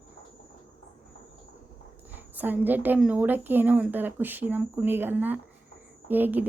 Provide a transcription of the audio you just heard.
ಸಂಜೆ ಟೈಮ್ ನೋಡೋಕ್ಕೆ ಏನೋ ಒಂಥರ ಖುಷಿ ನಮ್ಮ ಕುಣಿಗಲ್ನ ಹೇಗಿದೆ.